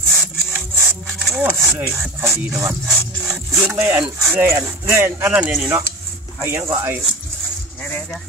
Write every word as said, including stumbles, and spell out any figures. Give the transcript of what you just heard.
โอ้เลยเขาดีแต่ว่า ยืมไปอันเลยอันเลยอันนั้นเนี่ยนี่เนาะไอ้ยังก็ไอ้ เดี๋ยวเดี๋ยวเดี๋ยว